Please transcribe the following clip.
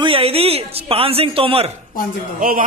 आई थी पान सिंह तोमर। पान सिंह तोमर।